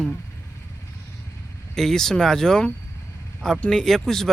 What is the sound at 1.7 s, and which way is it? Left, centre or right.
Speech, centre.